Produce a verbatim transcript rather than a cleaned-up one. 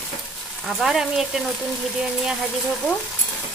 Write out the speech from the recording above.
আবার আমি একটা নতুন ভিডিও নিয়ে হাজির হব।